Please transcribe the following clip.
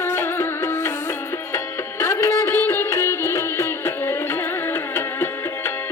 ভাবনা জেনে পিরিত করো না।